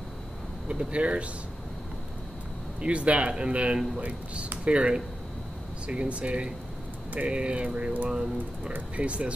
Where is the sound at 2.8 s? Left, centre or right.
Right.